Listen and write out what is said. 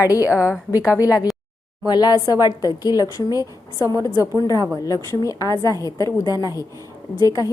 गाडी विकावी लागली. मला असं वाटतं की लक्ष्मी समोर जपून राहावं. लक्ष्मी आज आहे तर उद्या नाही. जे काही.